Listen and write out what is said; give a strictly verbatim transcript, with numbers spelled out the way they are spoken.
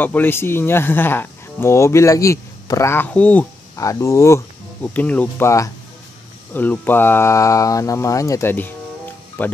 Polisinya. Mobil lagi, perahu. Aduh, Upin lupa lupa namanya tadi.